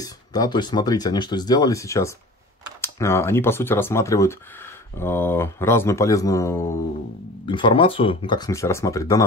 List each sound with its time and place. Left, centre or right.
0.0 s speech: centre